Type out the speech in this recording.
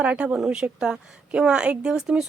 पराठा बनवू शकता किंवा एक दिवस तुम्ही.